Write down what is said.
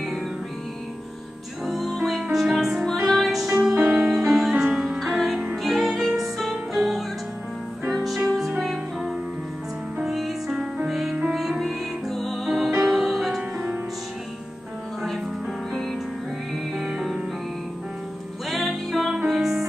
Doing just what I should. I'm getting so bored, virtue's reward. So please don't make me be good. Gee, but life can be dreary when you're missing.